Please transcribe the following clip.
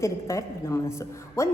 ತಿರುಗ್ತಾ ಇರ್ತದೆ ನಮ್ಮ ಮನಸ್ಸು. ಒಂದು.